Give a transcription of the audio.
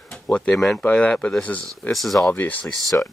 what they meant by that, but this is obviously soot.